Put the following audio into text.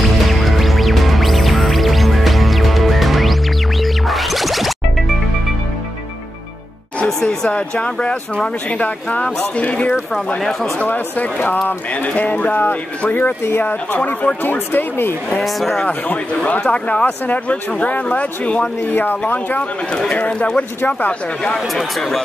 This is John Brass from RunMichigan.com, Steve here from the National Scholastic, and we're here at the 2014 state meet, and we're talking to Austin Edwards from Grand Ledge, who won the long jump. And what did you jump out there? 22.11.